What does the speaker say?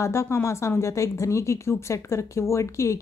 आधा काम आसान हो जाता है। एक धनिया की क्यूब सेट कर रखी है वो ऐड की, एक।